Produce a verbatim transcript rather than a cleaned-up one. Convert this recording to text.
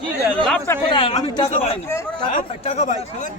লাভটা কোথায়? আমি টাকা পাই, টাকা পাই, টাকা পাই।